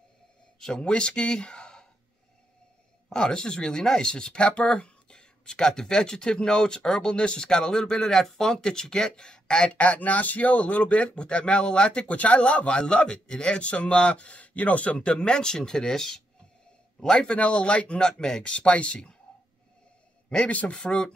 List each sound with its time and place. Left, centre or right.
0.6 s speech: centre
3.1 s speech: centre
9.8 s a man's voice: left
15.0 s speech: left
17.0 s speech: left
18.5 s speech: left
20.4 s a man's voice: left
20.7 s speech: left